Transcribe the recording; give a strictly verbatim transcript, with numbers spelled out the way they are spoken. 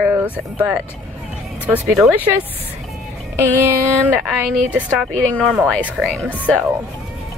But it's supposed to be delicious, and I need to stop eating normal ice cream, so.